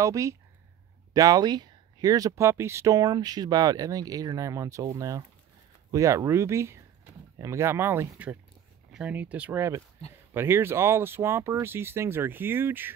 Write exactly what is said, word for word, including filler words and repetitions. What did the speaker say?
Shelby, Dolly. Here's a puppy, Storm. She's about, I think, eight or nine months old now. We got Ruby, and we got Molly. Try, trying to eat this rabbit. But here's all the swampers. These things are huge.